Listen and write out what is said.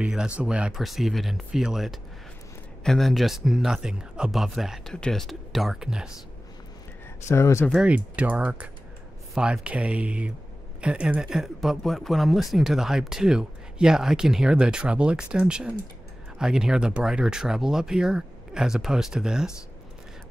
That's the way I perceive it and feel it. And then just nothing above that, just darkness. So it was a very dark 5K. But when I'm listening to the Hype 2, yeah, I can hear the treble extension. I can hear the brighter treble up here as opposed to this.